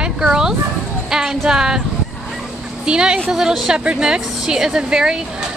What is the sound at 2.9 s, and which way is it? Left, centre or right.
Speech, centre.